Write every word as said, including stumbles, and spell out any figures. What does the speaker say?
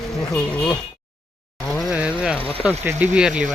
ఓహో, మామూలుగా లేదుగా, మొత్తం టెడ్డీ బియర్లు.